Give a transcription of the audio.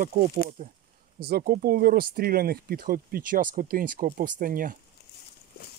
Закопувати. Закопували розстріляних під час Хотинського повстання.